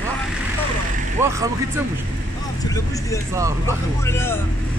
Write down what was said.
واخا ما كاين حتى مشكل. على بوجدي. صافي. على.